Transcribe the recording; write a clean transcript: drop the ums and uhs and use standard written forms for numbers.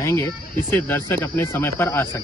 रहेंगे, इससे दर्शक अपने समय पर आ सके।